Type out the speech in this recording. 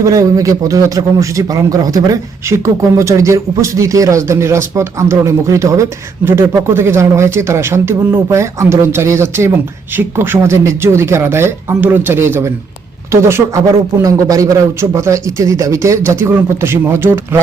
সচিবালয় অভিমুখে পদযাত্রা কর্মসূচি পালন করা হতে পারে। শিক্ষক কর্মচারীদের উপস্থিতিতে রাজধানীর রাজপথ আন্দোলনে মুখরিত হবে। জোটের পক্ষ থেকে জানানো হয়েছে, তারা শান্তিপূর্ণ উপায়ে আন্দোলন চালিয়ে যাচ্ছে এবং শিক্ষক সমাজের ন্যায্য অধিকার আদায়ে আন্দোলন চালিয়ে যাবেন। তো দর্শক, আবারও পূর্ণাঙ্গ বাড়ি ভাড়া, উৎসব ভাতা ইত্যাদি দাবিতে জাতীয়করণ প্রত্যাশী মহাজোট।